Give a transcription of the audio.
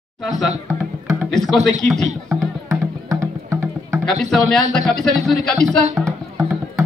Sasa nisikose kiti kabisa, wameanza kabisa vizuri kabisa.